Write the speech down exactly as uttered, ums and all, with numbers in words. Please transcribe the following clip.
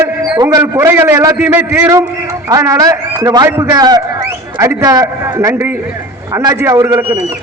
உங்கள் குறைகள் எல்லாத்தையுமே தீரும். அதனால இந்த வாய்ப்புக்கு அளித்த நன்றி அண்ணாச்சி அவர்களுக்கு நன்றி.